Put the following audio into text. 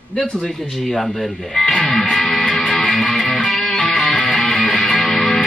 で、続いて G&L で。